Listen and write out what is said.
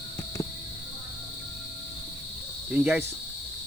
Yun guys.